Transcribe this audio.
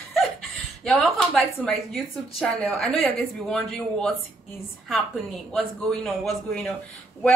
You're welcome back to my YouTube channel. I know you're going to be wondering what is happening, what's going on, what's going on.